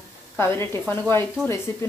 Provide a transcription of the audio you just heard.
ಕಾವೇರಿ ಟಿಫನ್ಗೂ ಆಯಿತು, ರೆಸಿಪಿ.